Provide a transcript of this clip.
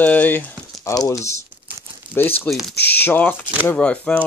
I was basically shocked whenever I found